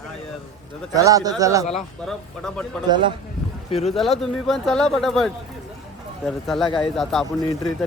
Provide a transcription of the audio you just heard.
चला आता, चला. चला. पटापट. चला फिरू, चला तुम्ही पण चला पटापट. तर चला गाईज, आता आपण एंट्री तर.